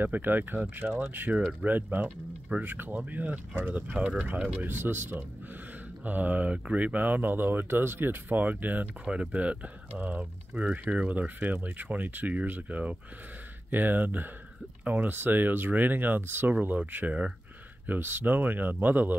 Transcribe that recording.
Epic Ikon Challenge here at Red Mountain, British Columbia, part of the Powder Highway system. Great mountain, although it does get fogged in quite a bit. We were here with our family 22 years ago, and I want to say it was raining on Silverlode Chair, it was snowing on Motherlode.